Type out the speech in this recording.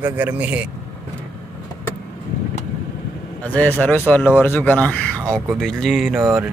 ګرمي ہے۔ زه سرویس ولا ورځو کنه، او کو بجلی نو۔